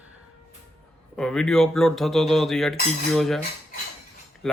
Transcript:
Video upload થતો હતો તે અટકી ગયો છે.